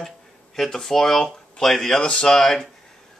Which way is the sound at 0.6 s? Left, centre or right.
Centre.